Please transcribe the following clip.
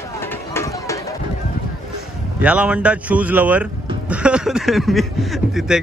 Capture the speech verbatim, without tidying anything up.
याला म्हणतात shoes lover. मी तिथे.